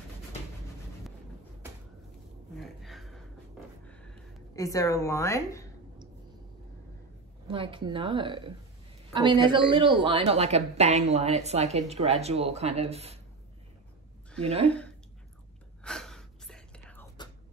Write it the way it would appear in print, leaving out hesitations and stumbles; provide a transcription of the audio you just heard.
Right. Is there a line? Like, no. I mean, there's a little line, not like a bang line. It's like a gradual kind of, you know? Send help.